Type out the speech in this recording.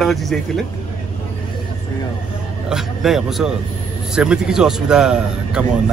ହଜି ଯାଇଥିଲେ। ନାଇଁ, ଅବଶ୍ୟ ସେମିତି କିଛି ଅସୁବିଧା କାମ।